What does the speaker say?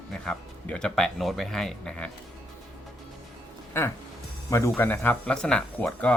นะครับ เดี๋ยวจะแปะโน้ตไว้ให้นะฮะ อ่ะ มาดูกันนะครับ ลักษณะขวดก็